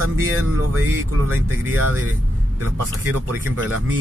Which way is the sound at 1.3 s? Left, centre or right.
Centre.